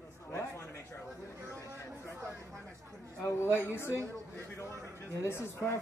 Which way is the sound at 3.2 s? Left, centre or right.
Left.